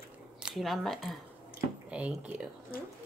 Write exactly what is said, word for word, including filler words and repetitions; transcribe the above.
Shoot, I might. Thank you.